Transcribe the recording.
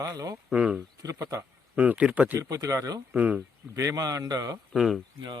తిరుపతి. తిరుపతి గారు భీమా అండ్.